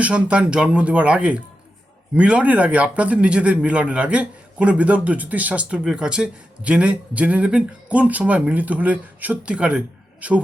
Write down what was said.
সন্তান জন্ম দেওয়ার আগে, মিলনের আগে, আপনাদের নিজেদের মিলনের আগে কোনো বিদগ্ধ জ্যোতিষশাস্ত্রজ্ঞের কাছে জেনে জেনে নেবেন কোন সময় মিলিত হলে সত্যিকারের।